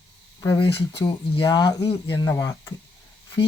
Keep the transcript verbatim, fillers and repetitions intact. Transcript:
പ്രവേശിച്ചു യാ എന്ന വാക്ക്. ഫി.